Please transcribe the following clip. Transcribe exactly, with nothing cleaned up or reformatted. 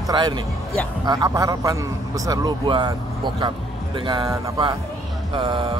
Terakhir nih, Ya. uh, apa harapan besar lu buat bokap dengan apa uh,